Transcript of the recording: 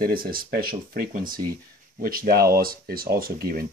There is a special frequency which Daos is also given.